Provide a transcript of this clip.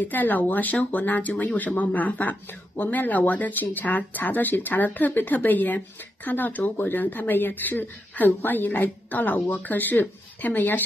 在老挝生活呢就没有什么麻烦。我们老挝的警察查这些查的特别特别严，看到中国人他们也是很欢迎来到老挝，可是他们也。